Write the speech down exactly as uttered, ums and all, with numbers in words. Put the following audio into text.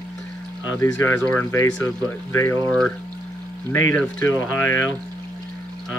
Uh, these guys are invasive, but they are native to Ohio.